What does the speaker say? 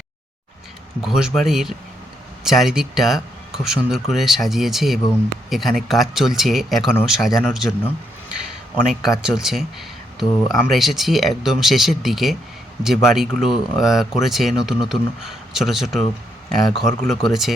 ঘোষবাড়ির চারিদিকটা খুব সুন্দর করে সাজিয়েছে এবং এখানে কাজ চলছে এখনও সাজানোর জন্য, অনেক কাজ চলছে। তো আমরা এসেছি একদম শেষের দিকে, যে বাড়িগুলো করেছে, নতুন নতুন ছোট ছোট ঘরগুলো করেছে।